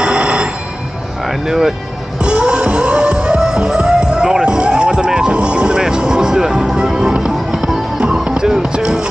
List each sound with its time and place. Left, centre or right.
0.0 s telephone bell ringing: right
1.2 s speech: centre
2.1 s music: centre